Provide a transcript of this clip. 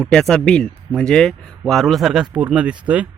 मोठ्याचा bill म्हणजे वारुलासारखाच पूर्ण दिसतोय.